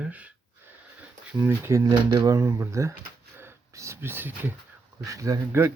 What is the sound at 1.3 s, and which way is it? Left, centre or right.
Speech, centre.